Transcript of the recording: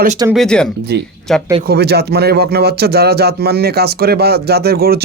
Holstein Friesian. জি। চারটাই খুবই জাতমানের বকনা বাচ্চা। যারা জাতমান নিয়ে কাজ করে বা জাতের গরু।